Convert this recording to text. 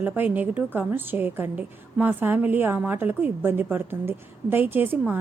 పై negative comments చేయకండి. మా family ఆ మాటలకు ఇబ్బంది పడుతుంది. దయచేసి మా.